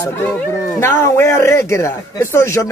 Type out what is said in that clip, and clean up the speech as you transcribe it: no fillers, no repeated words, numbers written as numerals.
Não, é a regra. Eu sou jornalista.